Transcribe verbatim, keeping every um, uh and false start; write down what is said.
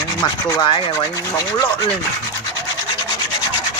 Mặt cô gái này bóng bóng lộn lên.